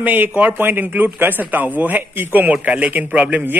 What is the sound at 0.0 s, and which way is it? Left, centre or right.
A man's voice, right.